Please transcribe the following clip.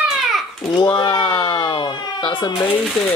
Wow, that's amazing.